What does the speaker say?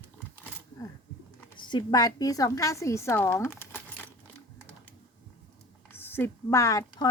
10 บาทปี 2542 10 บาทพ.